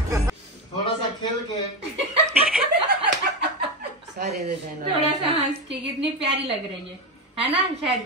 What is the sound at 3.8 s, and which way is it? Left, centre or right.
Chuckle, right.